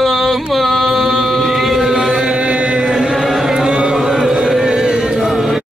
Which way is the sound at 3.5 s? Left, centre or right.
Centre.